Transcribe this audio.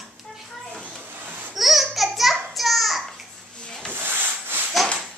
Look, a duck duck. Yeah. Duck.